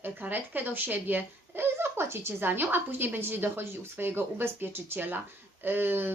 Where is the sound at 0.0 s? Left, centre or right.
Right.